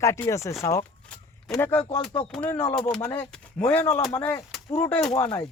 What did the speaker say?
কাটি আছে চাওক। এনেকৈ কলটো কোনে নল'ব, মানে ময়ে নল'ম, মানে পুৰোটাই হোৱা নাই।